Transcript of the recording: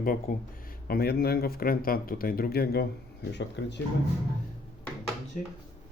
Boku mamy jednego wkręta, tutaj drugiego. Już odkręcimy. Momencik.